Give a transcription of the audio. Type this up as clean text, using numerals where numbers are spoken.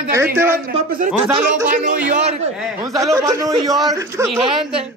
Este va a empezar. Un saludo para New York. Un saludo para New York, mi gente.